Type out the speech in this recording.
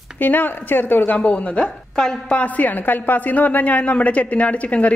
പിന്നെ ചേർത്ത് കൊടുക്കാൻ പോകുന്നത് കൽപ്പാസിയാണ്. കൽപ്പാസി എന്ന് പറഞ്ഞാൽ ഞാൻ നമ്മുടെ ചെട്ടിനാട് ചിക്കൻ കറി